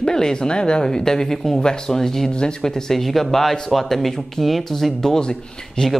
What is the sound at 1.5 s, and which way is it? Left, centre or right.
Speech, left.